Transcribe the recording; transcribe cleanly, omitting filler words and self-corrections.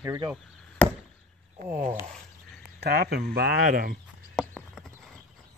Here we go. Oh, top and bottom.